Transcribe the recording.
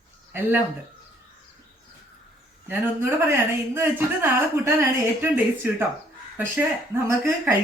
എല്ലാം ഉണ്ട്. ഞാൻ ഒന്നുകൂടെ പറയാണ്, ഇന്ന് വെച്ചിട്ട് നാളെ കൂട്ടാനാണ് ഏറ്റവും ടേസ്റ്റ് കേട്ടോ. പക്ഷെ നമുക്ക്.